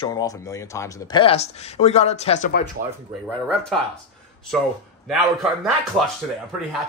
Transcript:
Shown off a million times in the past, and we got it tested by Charlie from Gray Rider Reptiles. So now we're cutting that clutch today. I'm pretty happy.